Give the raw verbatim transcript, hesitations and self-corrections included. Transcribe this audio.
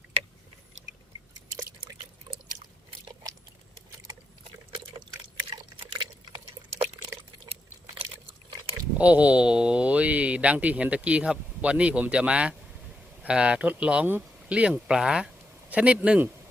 โอ้โห ดังที่เห็นตะกี้ครับ วันนี้ผมจะมา ทดลองเลี้ยงปลาชนิดหนึ่ง